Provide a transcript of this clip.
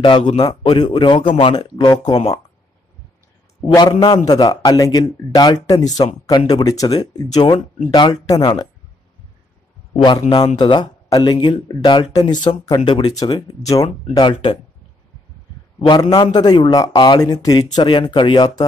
ഉണ്ടാകുന്ന ഒരു രോഗമാണ് ഗ്ലോക്കോമ. വർണ്ണാന്ധത അല്ലെങ്കിൽ ഡാൾട്ടനിസം കണ്ടുപിടിച്ചത് ജോൺ ഡാൾട്ടനാണ്. വർണ്ണാന്ധത അല്ലെങ്കിൽ ഡാൾട്ടനിസം കണ്ടുപിടിച്ചത് ജോൺ ഡാൾട്ടൺ. വർണ്ണാന്ധതയുള്ള ആളിന് തിരിച്ചറിയാൻ കഴിയാത്ത